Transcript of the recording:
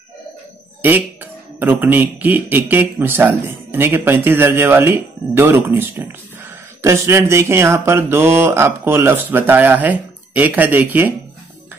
एक रुकनी की एक एक मिसाल दें, यानी कि 35 दर्जे वाली दो रुकनी स्टूडेंट्स। तो स्टूडेंट देखिए यहाँ पर दो आपको लफ्ज बताया है। एक है देखिए।